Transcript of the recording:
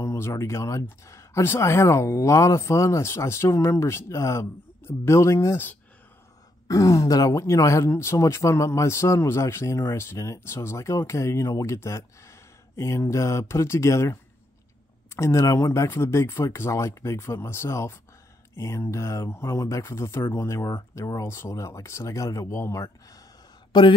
One was already gone. I had a lot of fun. I still remember building this. That I had so much fun. My son was actually interested in it, so I was like, okay, you know, we'll get that, and put it together. And then I went back for the Bigfoot because I liked Bigfoot myself. And when I went back for the third one, they were all sold out. Like I said, I got it at Walmart. But it